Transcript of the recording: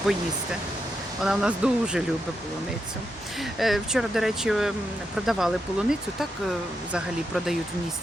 Поїсти. Вона у нас дуже любить полуницю. Вчора, до речі, продавали полуницю, так взагалі продають в місті.